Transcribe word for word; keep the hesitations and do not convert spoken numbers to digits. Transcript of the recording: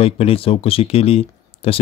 चौकशी केली. तसेच.